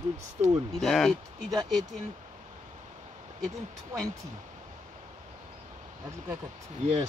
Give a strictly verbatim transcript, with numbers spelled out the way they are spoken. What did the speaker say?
Good stone. Yeah. Either eight, either eighteen, eighteen twenty. That look like a two. Yes.